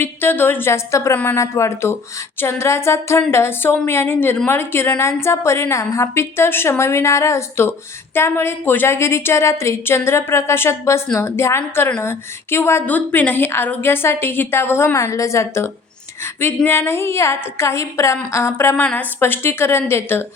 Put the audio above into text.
पित्तदोष जास्त प्रमाणात वाढतो. चंद्राचा थंड, सौम्य आणि निर्मळ किरणांचा परिणाम हा पित्त शमविणारा असतो. त्यामुळे कोजागिरीच्या रात्री चंद्रप्रकाशात बसणं, ध्यान करणं किंवा दूध पिणं हे आरोग्यासाठी हितावह मानलं जातं. विज्ञानही यात काही प्रमाणात स्पष्टीकरण देतं.